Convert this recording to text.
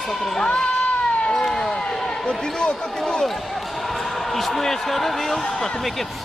Outra vez. Continua, continua. Isto não é a jogada deles, pá, como é que é possível?